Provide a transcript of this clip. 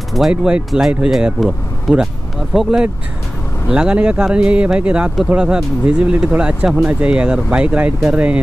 White white light हो जाएगा पूरा पूरा। और फॉग लाइट लगाने का कारण यही है भाई कि रात को थोड़ा सा विजिबिलिटी थोड़ा अच्छा होना चाहिए अगर बाइक राइड कर रहे हैं।